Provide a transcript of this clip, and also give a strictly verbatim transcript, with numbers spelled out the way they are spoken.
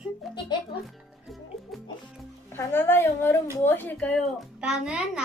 바나나 영어는 무엇일까요? 나는.